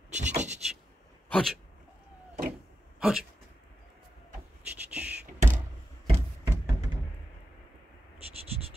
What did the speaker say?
Ci, ci, ci, ci. Chodź. Chodź. Ci, ci, ci. Ci, ci, ci.